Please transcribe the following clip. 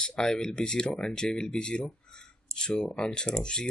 I will be 0 and j will be 0. So answer of 0.